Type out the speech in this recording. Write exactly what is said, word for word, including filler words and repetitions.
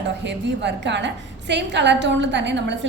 Heavy വർക്കാണ്. Same colour ടോണിൽ തന്നെ നമ്മൾ.